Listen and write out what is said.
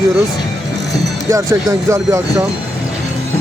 Diyoruz. Gerçekten güzel bir akşam.